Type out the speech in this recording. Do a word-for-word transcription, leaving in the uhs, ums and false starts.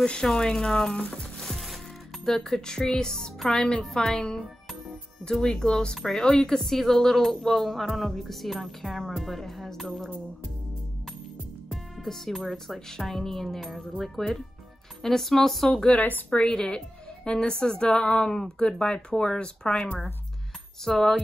Showing um the Catrice Prime and Fine Dewy Glow Spray. Oh, you could see the little, well, I don't know if you could see it on camera, but it has the little, you could see where it's like shiny in there, the liquid. And it smells so good. I sprayed it. And this is the um Goodbye Pores primer. So I'll